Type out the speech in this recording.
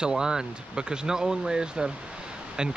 To land, because not only is there